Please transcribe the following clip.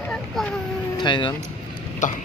ថៃតោះ។